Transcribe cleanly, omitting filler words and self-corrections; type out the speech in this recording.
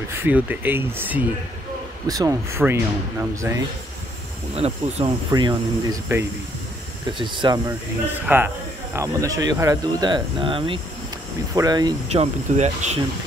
Refill the AC with some Freon, you know what I'm saying? We're gonna put some Freon in this baby because it's summer and it's hot. I'm gonna show you how to do that, you know what I mean? Before I jump into the action,